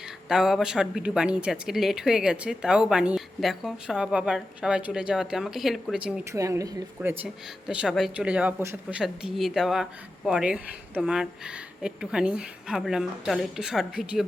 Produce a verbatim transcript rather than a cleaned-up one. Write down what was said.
তাও আবার short video বানিয়েছি, আজকে লেট হয়ে গেছে তাও বানিয়ে। দেখো সব আবার সবাই চলে যাওয়াতে আমাকে হেল্প করেছে, মিঠু অ্যাংলো হেল্প করেছে। তো সবাই চলে যাওয়া, প্রসাদ প্রসাদ দিয়ে দেওয়া পরে তোমার একটুখানি ভাবলাম চলো একটু শর্ট ভিডিও।